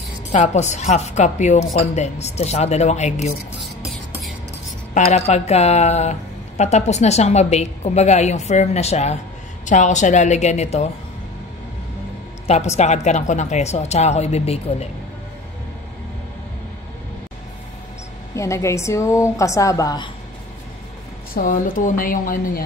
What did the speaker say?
Tapos half cup yung condensed, at saka dalawang egg yolk. Para pagka patapos na siyang mabake, kumbaga yung firm na siya, tsaka ko siya lalagyan nito. Tapos kakadkaran ko ng keso, tsaka ko i-bake ulit. Yan na guys, yung kasaba. So, luto na yung ano niya.